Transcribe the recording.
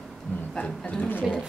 But I don't know whether.